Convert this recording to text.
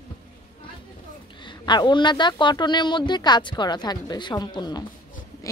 আর ওড়নাটা কটনের মধ্যে কাজ করা থাকবে সম্পূর্ণ।